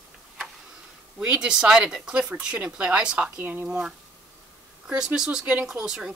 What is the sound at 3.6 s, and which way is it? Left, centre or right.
Speech, centre.